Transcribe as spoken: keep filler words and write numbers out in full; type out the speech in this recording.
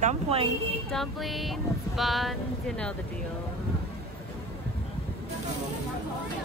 Dumpling. Dumplings, buns, you know the deal.